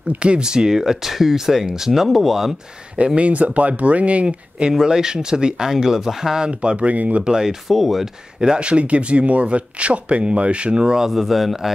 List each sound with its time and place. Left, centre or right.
0.2 s speech: right; by 2.5 s centre
3.2 s speech: right
4.3 s speech: right
6.4 s speech: right
7.2 s speech: centre
7.6 s speech: centre
8.4 s speech: right
11.1 s speech: centre